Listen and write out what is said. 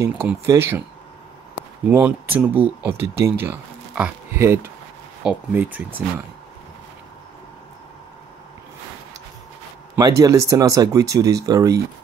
Confession warned Tinubu of the danger ahead of May 29. My dear listeners, I greet you this very